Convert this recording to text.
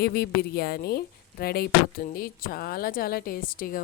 Gravy biryani ready అయిపోతుంది. చాలా చాలా టేస్టీగా.